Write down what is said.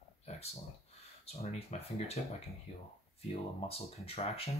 Excellent. So underneath my fingertip, I can feel a muscle contraction.